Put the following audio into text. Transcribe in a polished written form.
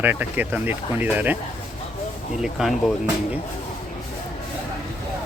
ಮಾರಾಟಕ್ಕೆ ತಂದಿಟ್ಕೊಂಡಿದ್ದಾರೆ. ಇಲ್ಲಿ ಕಾಣ್ಬೋದು ನಿಮಗೆ.